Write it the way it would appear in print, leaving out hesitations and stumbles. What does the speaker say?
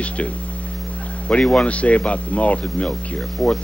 These two. What do you want to say about the malted milk here?